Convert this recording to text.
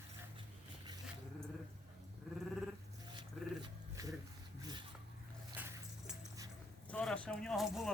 Вчора ще в нього була.